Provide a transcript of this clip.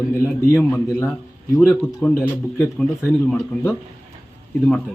ಬಂದಿಲ್ಲ, DM ಬಂದಿಲ್ಲ. ಇವರೇ ಕುತ್ಕೊಂಡು ಎಲ್ಲ ಬುಕ್ ಎತ್ಕೊಂಡು ಸೈನ್ಗಳು ಮಾಡ್ಕೊಂಡು ಇದು ಮಾಡ್ತಾರೆ.